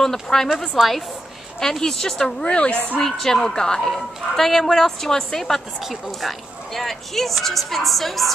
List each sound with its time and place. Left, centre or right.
0.0 s a woman's voice: centre
0.8 s a woman's voice: centre
1.6 s a woman's voice: centre
2.5 s a woman's voice: left
3.0 s a woman's voice: centre
5.8 s speech: centre
6.7 s a woman's voice: centre